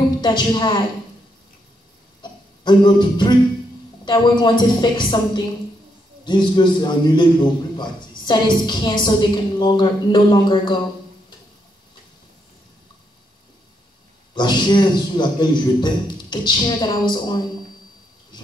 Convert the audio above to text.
That you had Un autre truc that we're going to fix something disent que c'est annulé, ils ne vont plus partir. Said it's canceled, they can no longer go. La chaise sur laquelle j'étais, The chair that I was on,